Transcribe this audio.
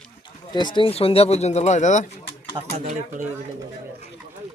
Testing সন্ধ্যা পর্যন্ত লয় দাদা।